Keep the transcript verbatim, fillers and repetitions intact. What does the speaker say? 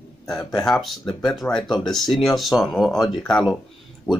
Uh, perhaps the birthright of the senior son, Orji Kalu, will.